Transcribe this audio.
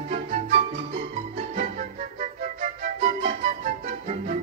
(no speech)